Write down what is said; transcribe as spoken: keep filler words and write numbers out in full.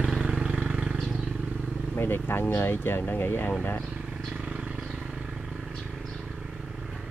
Mấy đại ca ngơi hết trơn, nó nghỉ ăn đó.